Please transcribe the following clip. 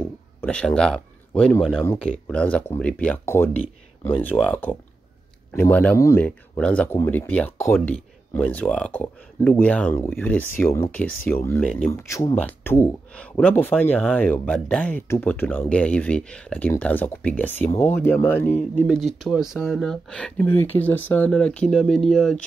Unashangaa wewe ni mwanamke unaanza kumlipia kodi mwenzi wako, ni mwanamume unaanza kumlipia kodi mwenzi wako. Ndugu yangu, yule sio mke, sio mme, ni mchumba tu. Unapofanya hayo, baadaye tupo tunaongea hivi, lakini nitaanza kupiga simu, oh jamani, nimejitoa sana, nimewekeza sana, lakini ameniacha.